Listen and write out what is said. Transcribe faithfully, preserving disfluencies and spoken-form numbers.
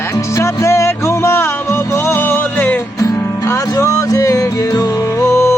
একসাথে ঘুমাবো বলে আজও জেগে।